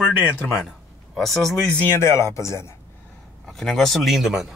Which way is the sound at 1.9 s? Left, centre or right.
Left.